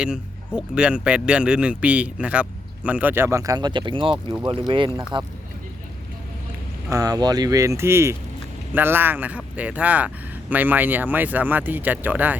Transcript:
เป็น 6 เดือน 8 เดือนหรือ 1 ปีนะครับ มันก็จะบางครั้งก็จะไปงอกอยู่บริเวณนะครับ บริเวณที่ ด้านล่างนะครับ แต่ถ้าใหม่ๆเนี่ยไม่สามารถที่จะเจาะได้